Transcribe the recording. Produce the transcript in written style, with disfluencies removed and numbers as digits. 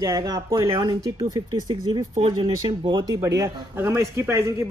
जाएगा आपको 11 इंची 256 GB 4th generation, बहुत ही बढ़िया। अगर मैं इसकी प्राइसिंग की